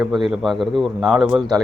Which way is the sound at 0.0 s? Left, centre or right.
Centre.